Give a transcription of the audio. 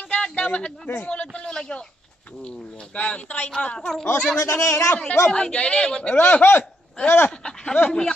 Ka, dawa, bumulod ko, Lola, yo. Oh, sige, tani, hello. Hello. Hello, hoy. Hello.